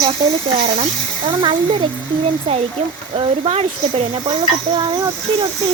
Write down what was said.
ഹോട്ടലിൽ കയറണം. കാരണം നല്ലൊരു എക്സ്പീരിയൻസ് ആയിരിക്കും. ഒരുപാട് ഇഷ്ടപ്പെടും. എന്നെപ്പോലുള്ള കുട്ടികളാണെങ്കിൽ ഒത്തിരി ഒത്തിരി.